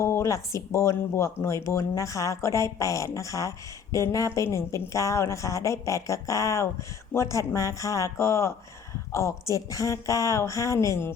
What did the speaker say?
หลัก10บนบวกหน่วยบนนะคะ ก็ได้ 8 นะคะ เดินหน้าไป 1 เป็น 9 นะคะ ได้ 8 กับ 9 งวดถัดมาค่ะก็ ออก 7 5 9 5 1